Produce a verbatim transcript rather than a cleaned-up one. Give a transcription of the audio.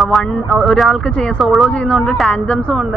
One ഒരാൾക്ക് ചെയ്യാൻ solo ചെയ്യുന്നുണ്ട്, ടാൻഡംസും ഉണ്ട്.